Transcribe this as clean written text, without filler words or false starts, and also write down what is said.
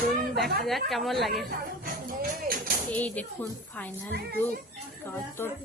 দেখা যাক কেমন লাগে। এই দেখুন ফাইনাল লুক, কত।